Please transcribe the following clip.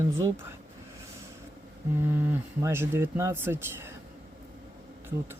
Зуб. Майже 19. Тут.